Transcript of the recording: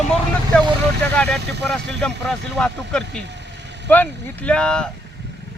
समोरूनच त्या ओव्हरलोडच्या गाड्या, टिप्पर असतील, डंपर असतील, वाहतूक करतील. पण इथल्या